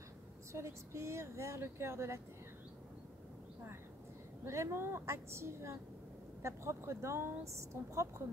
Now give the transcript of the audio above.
Sur l'expire, vers le cœur de la terre. Voilà. Vraiment active ta propre danse, ton propre